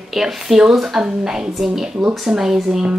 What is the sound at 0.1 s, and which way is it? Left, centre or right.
Speech, centre.